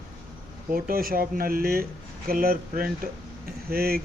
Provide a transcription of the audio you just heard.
ಫೋಟೋಶಾಪ್ನಲ್ಲಿ colour print ಹೇಗೆ.